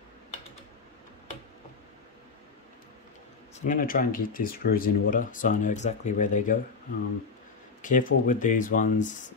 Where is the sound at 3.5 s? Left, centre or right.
Left.